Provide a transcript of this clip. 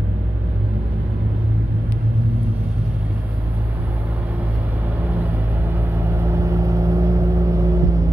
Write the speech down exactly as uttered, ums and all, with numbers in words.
(no speech)